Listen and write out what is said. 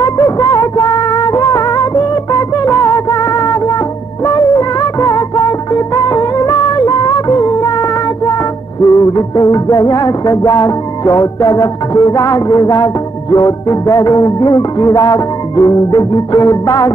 સજાવ્યા, દીપક લગાવ્યા, મલ્લા તખત પર મૌલા બિરાજા. સૂર થઈ ગયા સજાગ, ચોતરફ છે રાગ રાગ, જ્યોત દરે દિલ ચિરાગ, જિંદગી છે બાગ.